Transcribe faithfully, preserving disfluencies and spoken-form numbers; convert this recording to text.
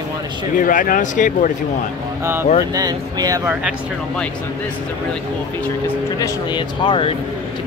Want to shoot. You can be riding on a skateboard if you want. Or Um, and then we have our external mic. So this is a really cool feature because traditionally it's hard to